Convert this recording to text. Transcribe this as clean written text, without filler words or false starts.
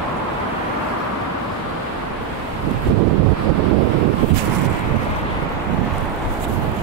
(no speech)